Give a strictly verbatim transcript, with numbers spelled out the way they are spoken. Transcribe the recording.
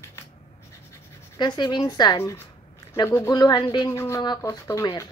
Kasi minsan, naguguluhan din yung mga customer.